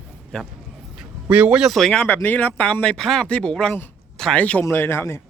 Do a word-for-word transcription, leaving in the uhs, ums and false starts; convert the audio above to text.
ครับ วิวก็จะสวยงามแบบนี้นะครับ ตามในภาพที่ผมกำลังถ่ายให้ชมเลยนะครับเนี่ย